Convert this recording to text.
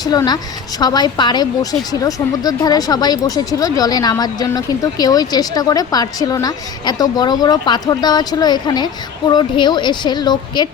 ছিল না, সবাই পাড়ে বসেছিল, সমুদ্রের ধারে সবাই বসেছিল জলে নামার জন্য, কিন্তু কেউই চেষ্টা করে পারছিল না। এত বড় বড় পাথর দেওয়া ছিল এখানে, পুরো ঢেউ এসে লোককে।